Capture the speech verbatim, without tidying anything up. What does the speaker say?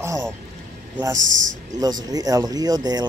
Oh, las, los, el río de